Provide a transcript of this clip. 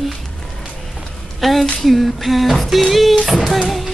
As you pass this way.